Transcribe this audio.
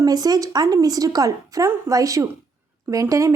Message and missed call from Vaishu. వెంటనే.